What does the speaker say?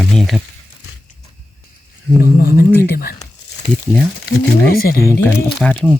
แห้งครับ ดอกน้อยมันติดเด้อบัด ติดแล้ว เป็นจังได๋ เสียดายเด้ กันเอาปาดลง